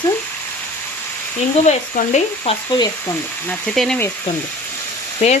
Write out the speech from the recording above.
ఇంగు వేసుకోండి, పసుపు వేసుకోండి, నచ్చితేనే వేసుకోండి.